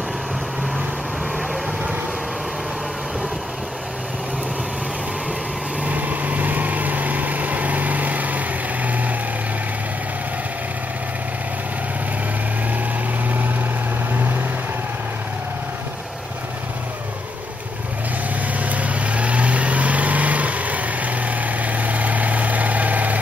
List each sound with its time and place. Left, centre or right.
5.9 s vehicle: right
18.6 s vehicle: right